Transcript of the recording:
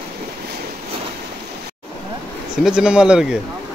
சின்ன சின்ன மாதிரிலாம் இருக்கு.